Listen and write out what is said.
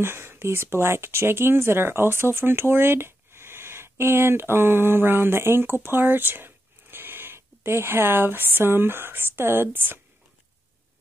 These black jeggings that are also from Torrid. And around the ankle part, they have some studs.